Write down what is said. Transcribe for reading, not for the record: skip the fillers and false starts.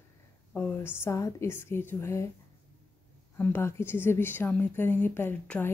और साथ इसके जो है हम बाकी चीज़ें भी शामिल करेंगे। पहले ड्राई।